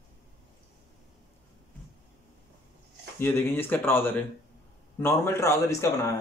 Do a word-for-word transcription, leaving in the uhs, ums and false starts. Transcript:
ये देखें, ये इसका ट्राउज़र है, नॉर्मल ट्राउज़र इसका बनाया है।